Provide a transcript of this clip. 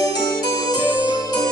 (no speech)